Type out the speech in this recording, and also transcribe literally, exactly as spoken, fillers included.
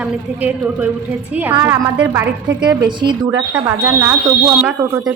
সামনে থেকে টোটোয় উঠেছি। আর আমাদের বাড়ির থেকে বেশি দূর একটা বাজার না, তবু আমরা টোটোতে।